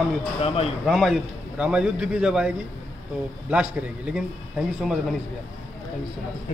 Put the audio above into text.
रामायुद्ध भी जब आएगी तो ब्लास्ट करेगी। लेकिन thank you so much Manish भैया, thank you so much.